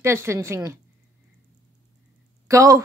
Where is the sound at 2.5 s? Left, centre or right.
Right.